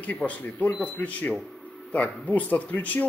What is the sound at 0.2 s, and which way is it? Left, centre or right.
Speech, centre.